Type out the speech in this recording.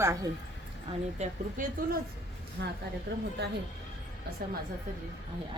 आहे आणि त्या कृपेतूनच हा कार्यक्रम होत आहे असा माझा तरी आहे.